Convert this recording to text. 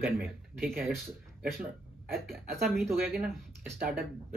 Can make, ठीक है। It's ऐसा मीथ हो गया कि ना स्टार्टअप।